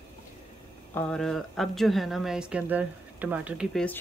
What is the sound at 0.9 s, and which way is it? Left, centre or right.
Speech, centre.